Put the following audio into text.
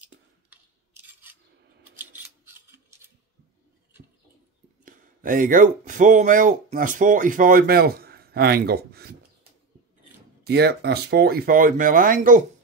There you go, 4 mil, that's 45 mil angle. Yep, that's 45 mil angle.